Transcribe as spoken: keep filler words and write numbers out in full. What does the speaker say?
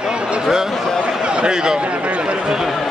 Yeah. There you go.